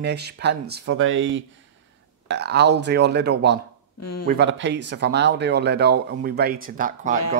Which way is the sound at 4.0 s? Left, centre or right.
Left.